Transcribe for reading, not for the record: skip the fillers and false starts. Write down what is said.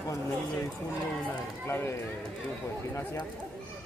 Con Emilio Di Julio, una de las claves del triunfo de Gimnasia.